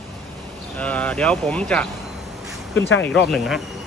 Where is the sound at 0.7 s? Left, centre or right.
Centre.